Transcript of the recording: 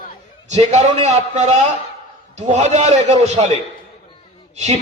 যে কারণে আপনারা 2011 সালে।